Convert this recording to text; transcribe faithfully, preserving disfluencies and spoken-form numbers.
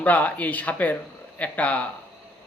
আমরা এই সাপের একটা।